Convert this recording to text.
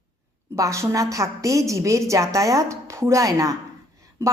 বাসনা থাকতে জীবের যাতায়াত ফুরায় না।